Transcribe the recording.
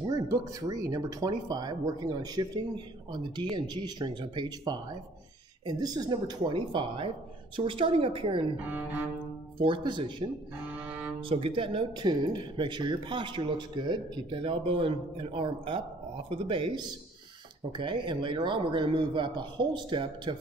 We're in book 3, number 25, working on shifting on the D and G strings on page 5. And this is number 25. So we're starting up here in fourth position. So get that note tuned. Make sure your posture looks good. Keep that elbow and arm up off of the bass. Okay, and later on we're going to move up a whole step to